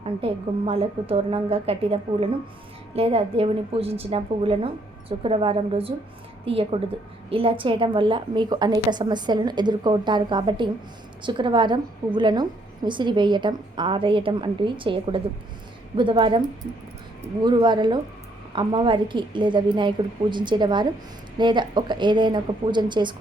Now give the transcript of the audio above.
అంటే గుమ్మాలకు తోరణంగా కట్టిన పూలను లేదా దేవుని పూజించిన పువ్వులను శుక్రవారం రోజు తీయకూడదు. ఇలా చేయడం వల్ల మీకు అనేక సమస్యలను ఎదుర్కొంటారు. కాబట్టి శుక్రవారం పువ్వులను విసిరివేయటం, ఆరేయటం వంటివి చేయకూడదు. బుధవారం గురువారంలో అమ్మవారికి లేదా వినాయకుడు పూజించిన వారు లేదా ఏదైనా ఒక పూజను చేసుకున్న.